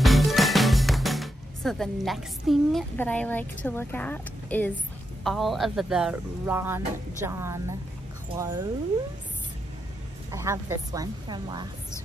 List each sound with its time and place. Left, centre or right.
0.0 s a woman's voice: centre
10.3 s a woman's voice: centre